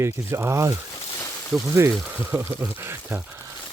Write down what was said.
이렇게, 아, 이거 보세요. 자.